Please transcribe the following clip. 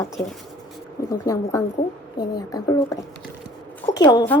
같아요. 이건 그냥 무광이고 얘는 약간 홀로그램. 쿠키 영상.